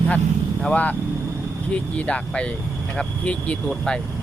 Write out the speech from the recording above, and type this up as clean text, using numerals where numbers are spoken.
ท่านถ้าว่า ขี่จีดากไปนะครับขี่จีตูดไป